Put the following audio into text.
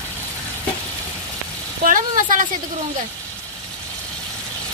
குழம்பு மசாலா சேர்த்துக்குருவோங்க.